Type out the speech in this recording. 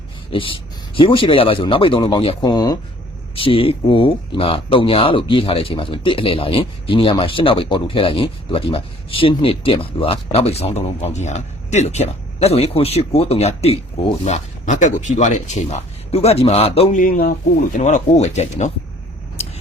ရေးကိုရှိတော့ရပါဆိုနောက်ပိတ်သုံးလုံးပေါင်းကြီးခွန်ရှေကိုဒီမှာ3ညာလို့ပြေးထားတဲ့အချိန်မှာဆိုရင်1အလှည့်လာရင်ဒီနေရာမှာ8နောက်ပိတ်အော်တိုထည့်လိုက်ရင်သူကဒီမှာ8 2 1မှာသူကနောက်ပိတ်ဇောင်းသုံးလုံးပေါင်းခြင်းဟာ1လို့ဖြစ်မှာ။အဲ့ဆိုရင်ခွန်8 9 3ညာ1ကိုဒီမှာငါးကတ်ကိုဖြီးသွားတဲ့အချိန်မှာသူကဒီမှာ3 4 5 9လို့ကျွန်တော်ကတော့9ပဲကြိုက်တယ်နော်။